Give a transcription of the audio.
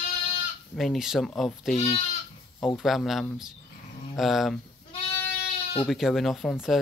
Mainly some of the old ram lambs will be going off on